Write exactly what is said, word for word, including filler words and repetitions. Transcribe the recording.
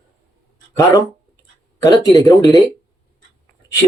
காரணம், களத்திலே, கிரவுண்டிலே.